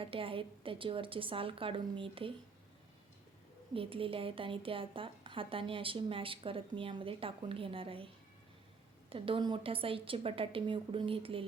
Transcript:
बटाटे आहेत त्याच्यावरचे साल काढून मी इथे घेतलेले आहेत आणि ते आता हाताने असे मॅश करत मी यामध्ये टाकून घेणार आहे. तर दोन मोठ्या साईजचे बटाटे मी उकडून घेतलेले.